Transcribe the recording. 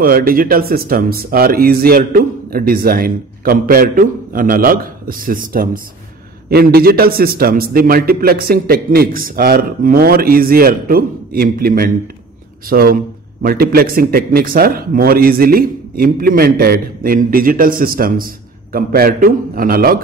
Digital systems are easier to design compared to analog systems. In digital systems, the multiplexing techniques are more easier to implement. So multiplexing techniques are more easily implemented in digital systems compared to analog.